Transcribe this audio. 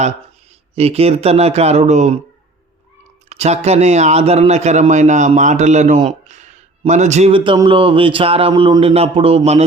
ఈ కీర్తనకారుడు చక్కని ఆదరణకరమైన మాటలను మన జీవితంలో విచారములు ఉండినప్పుడు, మన